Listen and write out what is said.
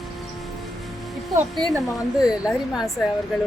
இப்போ அப்படியே நம்ம வந்து லஹிரி மகாசய அவர்கள்.